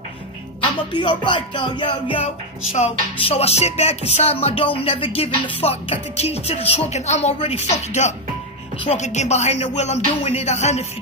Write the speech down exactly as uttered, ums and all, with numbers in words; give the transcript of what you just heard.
I'ma be alright though, yo, yo. So, so I sit back inside my dome, never giving a fuck. Got the keys to the trunk and I'm already fucked up. Drunk again behind the wheel, I'm doing it a hundred fifty.